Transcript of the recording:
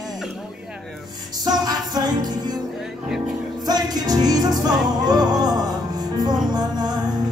So I thank you. Thank you, Jesus, for my life.